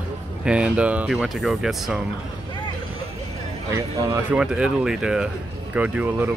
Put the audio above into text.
And she went to go get some, she went to Italy to go do a little